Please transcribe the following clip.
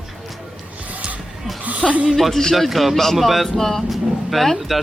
Sen yine Bak bir tişört giymişsin dakika, ama altına. Ben ders.